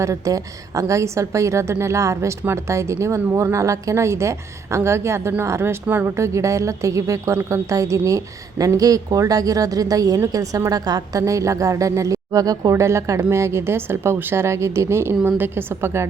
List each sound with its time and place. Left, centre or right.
0.0 s a woman's voice: right
5.9 s a woman's voice: right
6.1 s a woman's voice: right